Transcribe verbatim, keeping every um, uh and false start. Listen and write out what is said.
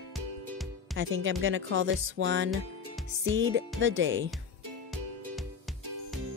I think I'm gonna call this one Seed the Day.